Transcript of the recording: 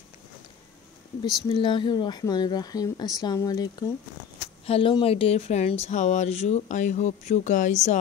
Bismillahirrahmanirrahim. Assalamu alaikum. Hello my dear friends, how are you? I hope you guys